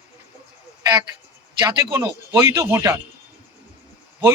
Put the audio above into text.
এক, যাতে কোনো বৈধ ভোটার।